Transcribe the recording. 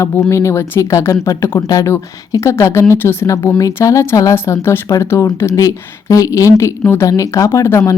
భూమిని వచ్చి గగన్ పట్టుకుంటాడు. ఇక గగన్ని చూసిన భూమి చాలా చాలా సంతోషపడుతూ ఉంటుంది. రే ఏంటి నువ్వు దాన్ని కాపాడదామని